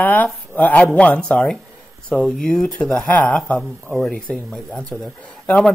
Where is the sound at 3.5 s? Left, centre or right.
Centre.